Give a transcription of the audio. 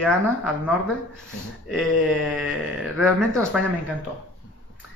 Al norte. Realmente la España me encantó.